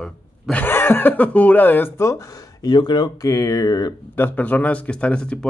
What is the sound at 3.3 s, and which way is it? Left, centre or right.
Speech, left.